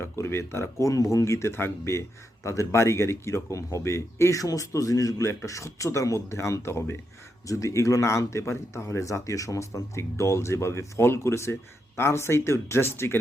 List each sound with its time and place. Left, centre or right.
0.0 s speech: left